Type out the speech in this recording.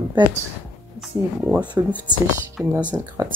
Bett, 7:50 Uhr, Kinder sind gerade